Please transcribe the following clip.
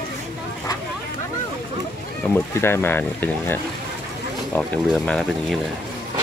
ปลาหมึกที่ได้มาเนี่ยเป็นอย่างนี้ฮะ ออกจากเรือมาแล้วเป็นอย่างนี้เลย